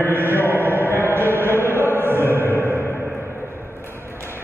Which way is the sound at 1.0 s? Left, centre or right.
Right.